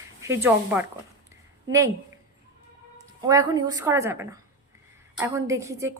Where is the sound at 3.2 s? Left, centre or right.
Centre.